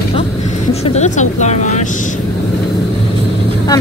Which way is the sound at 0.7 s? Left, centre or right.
Left.